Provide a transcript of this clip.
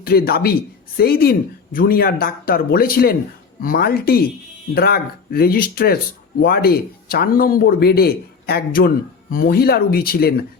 দাবি, সেই দিন জুনিয়র ডাক্তার বলেছিলেন multi drug resistance ওয়ার্ডে 4 নম্বর বেডে একজন মহিলা রোগী ছিলেন।